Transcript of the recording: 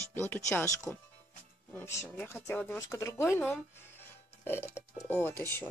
эту чашку. В общем, я хотела немножко другой, но вот еще.